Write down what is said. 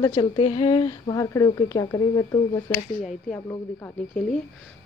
अंदर चलते हैं, बाहर खड़े होकर क्या करें, मैं तो बस वैसे ही आई थी आप लोग दिखाने के लिए।